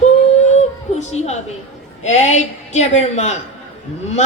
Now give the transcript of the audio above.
খুব খুশি হবে। এই ট্যাবের মা।